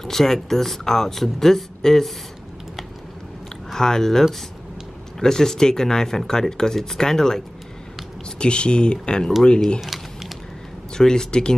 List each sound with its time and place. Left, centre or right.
0.0 s speech: centre
3.7 s speech: centre
8.4 s speech: left
11.0 s speech: centre